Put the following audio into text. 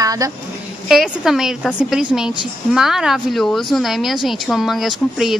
Esse também, ele tá simplesmente maravilhoso, né, minha gente? Com mangas compridas.